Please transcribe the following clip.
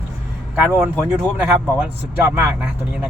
การประมวลผล YouTube นะครับ บอกว่าสุดยอดมากนะตัวนี้นะ